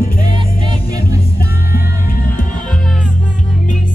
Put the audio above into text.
Desde que no estás, mis